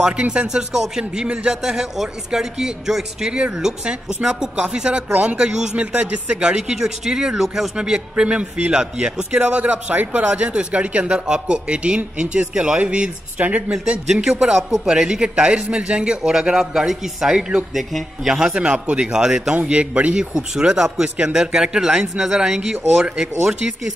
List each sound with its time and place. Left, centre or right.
0.0 s speech: right
5.8 s speech: right
7.4 s speech: centre
7.7 s speech: centre
14.0 s speech: centre
18.5 s speech: right